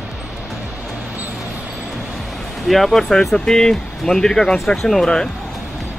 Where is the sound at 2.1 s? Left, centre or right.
Centre.